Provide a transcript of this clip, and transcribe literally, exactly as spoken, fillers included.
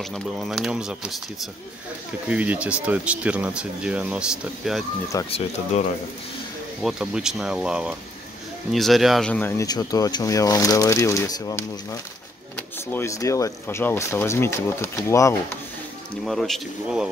Можно было на нем запуститься. Как вы видите, стоит четырнадцать девяносто пять. Не так все это дорого. Вот обычная лава. Не заряженная, ничего, то, о чем я вам говорил. Если вам нужно слой сделать, пожалуйста, возьмите вот эту лаву. Не морочьте голову.